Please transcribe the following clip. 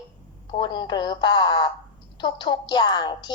บุญหรือบาป ทุกๆอย่างที่